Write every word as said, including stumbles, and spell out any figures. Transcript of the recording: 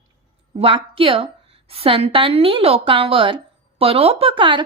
वाक्य, संतांनी लोकांवर परोपकार.